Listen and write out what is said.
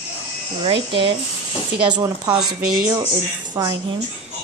Right there. If you guys want to pause the video and find him.